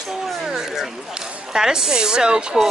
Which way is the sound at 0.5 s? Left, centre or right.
Centre.